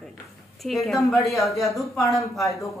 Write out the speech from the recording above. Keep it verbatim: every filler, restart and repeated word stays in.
ठीक है, एकदम बढ़िया हो जाए, दूध पाने में फायदो।